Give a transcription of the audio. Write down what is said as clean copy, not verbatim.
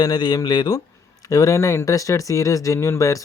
అనేది ఏం లేదు. ఎవరైనా interested, serious, genuine buyers.